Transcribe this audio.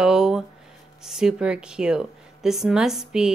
So super cute. This must be